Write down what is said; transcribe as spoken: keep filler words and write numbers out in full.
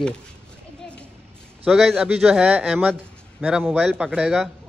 So guys अभी जो है अहमद मेरा मोबाइल पकड़ेगा।